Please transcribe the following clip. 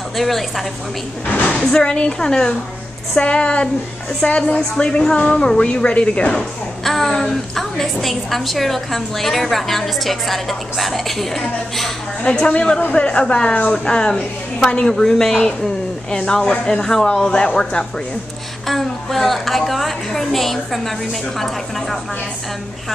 They're really excited for me. Is there any kind of sadness leaving home, or were you ready to go? I'll miss things. I'm sure it'll come later. Right now I'm just too excited to think about it. And tell me a little bit about finding a roommate and how all of that worked out for you. Well, I got her name from my roommate contact when I got my house.